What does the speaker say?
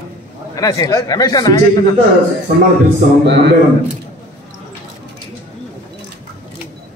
Speech అయిపోయిన తర్వాత సన్మానం పిలుస్తాం. One by one.